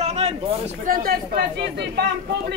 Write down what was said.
Români! Sunteți plătiți din bani publici!